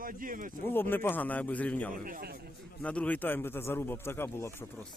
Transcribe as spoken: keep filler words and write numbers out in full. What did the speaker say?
Було б непогано, аби зрівняли. На другий тайм би та заруба б така була б, що просто.